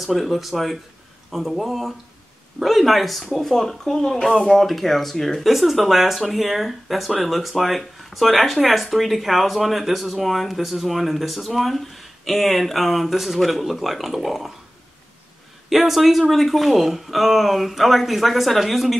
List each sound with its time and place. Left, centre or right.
0.0 s speech: centre
4.6 s speech: centre
15.7 s speech: centre